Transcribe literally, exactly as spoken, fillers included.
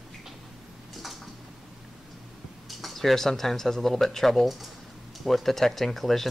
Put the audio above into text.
Sphere sometimes has a little bit trouble with detecting collision.